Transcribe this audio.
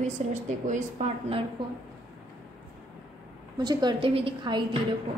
इस रिश्ते को, इस पार्टनर को मुझे करते हुए दिखाई दे रहे हो।